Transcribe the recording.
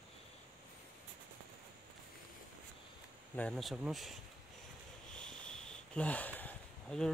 ल हेर्न सक्नुहोस्। ल हजुर।